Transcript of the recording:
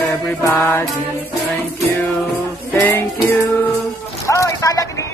Everybody. Thank you. Thank you. Oh, Italia.